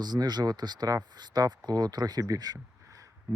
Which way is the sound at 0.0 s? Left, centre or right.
Right.